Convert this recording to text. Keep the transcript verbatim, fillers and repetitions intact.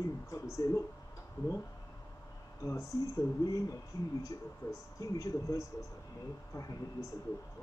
In court to say, look, you know, uh, since the reign of King Richard the First, King Richard the First was like, you know, five hundred years ago.